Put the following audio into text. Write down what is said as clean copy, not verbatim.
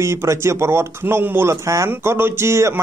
ពីប្រជាពលរដ្ឋក្នុងមូលដ្ឋាន ក៏ដូចជា